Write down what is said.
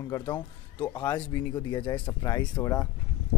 करता हूँ। तो आज बीनी को दिया जाए सरप्राइज़ थोड़ा।